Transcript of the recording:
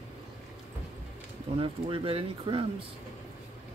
Don't have to worry about any crumbs.